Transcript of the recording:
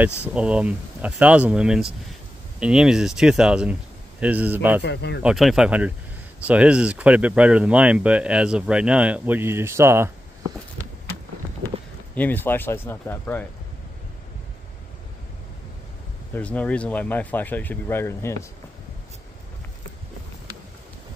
It's 1,000 lumens, and Yami's is 2,000. His is about 2,500. Oh, 2,500. So his is quite a bit brighter than mine, but as of right now, what you just saw, Yami's flashlight's not that bright. There's no reason why my flashlight should be brighter than his.